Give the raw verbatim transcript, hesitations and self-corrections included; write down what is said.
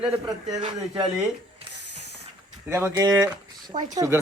ഒരു പ്രത്യേകത എന്ന് വെച്ചാല് ഇത് നമുക്ക് ഷുഗർ.